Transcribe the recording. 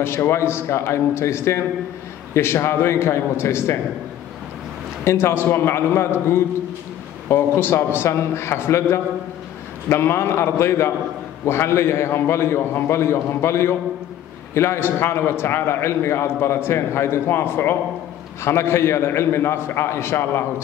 Shawaa'iska ay mutaysteen iyo shahaadooyinka ay mutaysteen. Intaas waa macluumaad guud oo ku saabsan xafladda. Dhammaan ardayda waxaan leeyahay hambaliyo, hambaliyo, hambaliyo. Ilaahay subxaana wa tacaala cilmiga aad barateen ha idinku anfaco, hana ka yeela cilmi naafica, insha Allahu.